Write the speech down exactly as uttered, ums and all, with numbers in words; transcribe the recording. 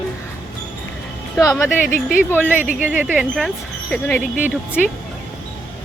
তো আমাদের এদিক দিয়েই বললো, এদিকে যেহেতু এন্ট্রান্স সেজন্য এদিক দিয়েই ঢুকছি।